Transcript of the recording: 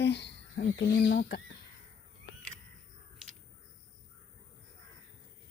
നമുക്കിനി നോക്കാം.